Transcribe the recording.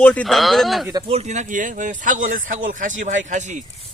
পোল্ট্রির দাম করেন নাকি? এটা পোল্ট্রি নাকি? ছাগলের ছাগল, খাসি ভাই, খাসি।